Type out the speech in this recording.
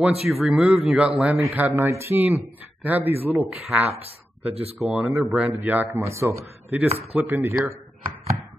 Once you've removed and you got landing pad 19, they have these little caps that just go on, and they're branded Yakima. So they just clip into here.